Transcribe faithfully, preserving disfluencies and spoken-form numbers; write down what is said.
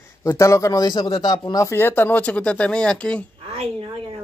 Usted lo que nos dice que usted estaba por una fiesta anoche que usted tenía aquí. Ay, no, yo no.